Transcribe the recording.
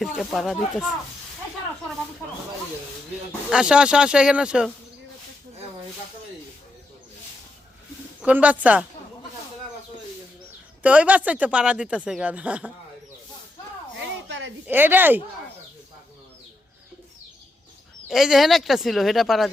পাড়া দিতেছে। আসো আসো আসো, এখানে আসো। কোন বাচ্চা? তো ওই বাচ্চাই তো পাড়া দিতেছে গাধা। এটাই, এই যে হেন একটা ছিল, এটা পাড়া।